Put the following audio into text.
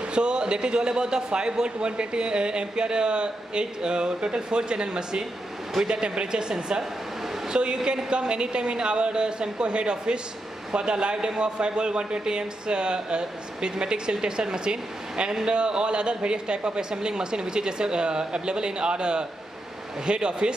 So that is all about the 5 volt 120 ampere 8 total 4 channel machine with the temperature sensor. So you can come anytime in our Semco head office for the live demo of 5 volt 120 amps prismatic cell tester machine and all other various type of assembling machine which is available in our head office.